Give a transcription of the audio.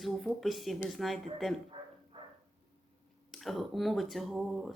В описі ви знайдете умови цього.